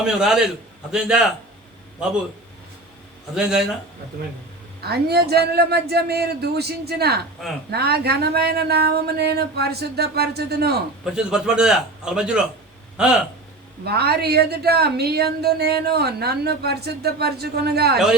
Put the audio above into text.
మేము రాలేదు. అర్థమైందా బాబు? అర్థమైందా ఆయన? అర్థమైంది. అన్యజనుల మధ్య మీరు దూషించిన నా ఘనమైన నామము నేను పరిశుద్ధపరచుదును. పరిశుద్ధ పరచబడ్డదా వాళ్ళ మధ్యలో? వారి ఎదుట మీ యందు నేను నన్ను పరిశుద్ధపరచుకొనగా. ఎవరి?